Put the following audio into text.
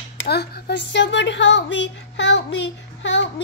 Someone help me, help me, help me.